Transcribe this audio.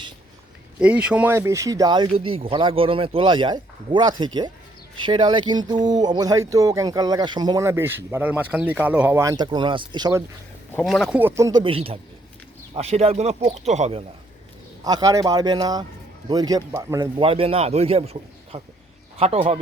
এই সময় বেশি ডাল যদি ঘোড়া গরমে তোলা যায় গোড়া থেকে, সে ডালে কিন্তু অবধারিত ক্যাঙ্কার লাগার সম্ভাবনা বেশি, বা ডাল মাঝখান দিয়ে কালো হওয়া, অ্যান্থ্রাকনোস এসবের সম্ভাবনা খুব অত্যন্ত বেশি থাকবে। আর সে ডালগুলো পোক্ত হবে না, আকারে বাড়বে না, দৈর্ঘ্যে মানে বাড়বে না, দৈর্ঘ্যে খাটো হবে।